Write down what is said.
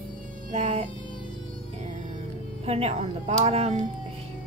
That, and putting it on the bottom.